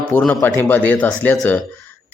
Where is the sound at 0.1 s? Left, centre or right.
Left.